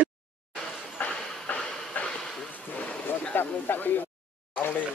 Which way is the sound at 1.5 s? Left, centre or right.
Left.